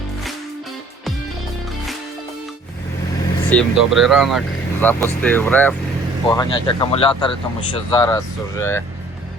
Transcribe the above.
Всім добрий ранок. Запустив реф, поганять акумулятори, тому що зараз вже.